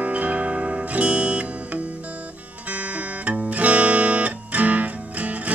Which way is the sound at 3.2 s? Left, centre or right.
Right.